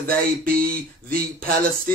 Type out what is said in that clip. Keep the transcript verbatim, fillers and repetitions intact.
They be the Palestinians?